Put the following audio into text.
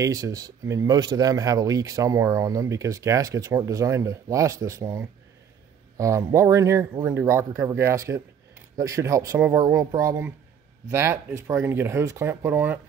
Cases. I mean, most of them have a leak somewhere on them because gaskets weren't designed to last this long. While we're in here, we're going to do rocker cover gasket. That should help some of our oil problem. That is probably going to get a hose clamp put on it.